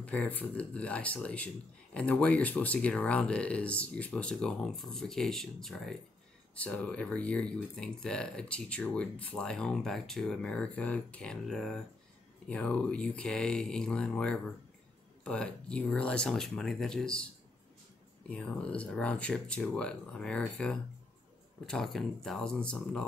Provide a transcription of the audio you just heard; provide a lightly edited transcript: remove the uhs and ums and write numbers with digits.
Prepared for the isolation. And the way you're supposed to get around it is you're supposed to go home for vacations, right? So every year you would think that a teacher would fly home back to America, Canada, UK, England, wherever. But you realize how much money that is? You know, a round trip to what, America? We're talking thousands something dollars.